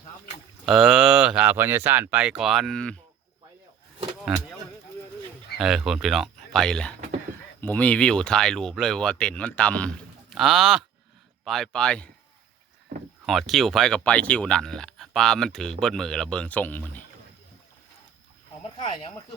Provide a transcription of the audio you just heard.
เออ ถ้าพ่อใหญ่ซ่านไปก่อน เออ พุ่นพี่น้อง ไปแล้ว บ่มีวิวถ่ายรูปเลย เพราะว่าเต็นท์มันต่ำ ไป ไป ฮอดคิวไผก็ไปคิวนั่นแหละ ปลามันถืกเบิดมื้อละ เบิ่งทรงมื้อนี้ เอา มันค่าหยัง มันคือ